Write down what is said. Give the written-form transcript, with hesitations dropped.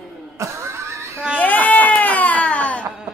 Yeah!